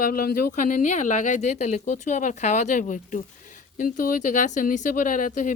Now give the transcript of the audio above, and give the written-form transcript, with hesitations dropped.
ভাবলাম যে ওখানে নিয়ে লাগাই দেই, তাহলে কচু আবার খাওয়া যাইবো একটু। কিন্তু ওই যে গাছের নিচে পড়ে আর এত।